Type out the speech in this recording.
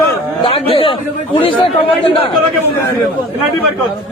ডাক দে, পুলিশের খবর দে না।